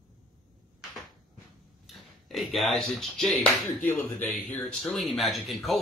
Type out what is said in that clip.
Hey guys, it's Jay with your deal of the day here at Sterlini Magic in